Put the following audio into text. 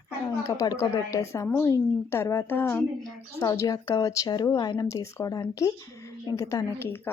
ఇంకా పడుకోబెట్టేసాము. తర్వాత సౌజీ అక్క వచ్చారు వాయనం తీసుకోవడానికి. ఇంకా తనకి.